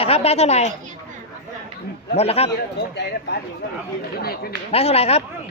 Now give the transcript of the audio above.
ครับได้เท่าไหร่ หมดแล้วครับ ได้เท่าไหร่ครับ